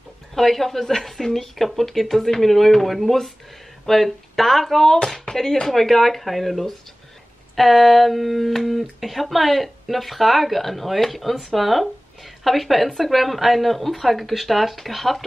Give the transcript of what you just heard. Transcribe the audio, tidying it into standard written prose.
Aber ich hoffe, dass sie nicht kaputt geht, dass ich mir eine neue holen muss. Weil darauf hätte ich jetzt mal gar keine Lust. Ich habe mal eine Frage an euch. Und zwar habe ich bei Instagram eine Umfrage gestartet gehabt.